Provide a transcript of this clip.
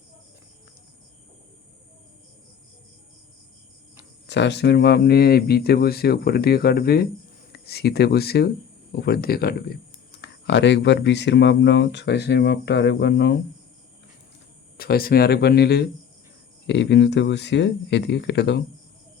4 সেমির মাপ নিয়ে এই বিতে বসে উপরের দিকে কাটবে, সিতে বসে উপরের দিকে কাটবে। আর একবার বিসির মাপ নাও, 6 সেমির মাপটা আরেকবার নাও, 6 সেমি আরেকবার নিলে এই বিন্দুতে বসিয়ে এদিকে কেটে দাও।